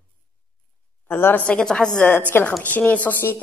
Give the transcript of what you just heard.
Alors ass-agi truḥ ad tkellxeḍ keččini société.